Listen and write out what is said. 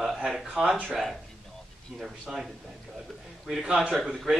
Had a contract. He never signed it, thank God, but we had a contract with a great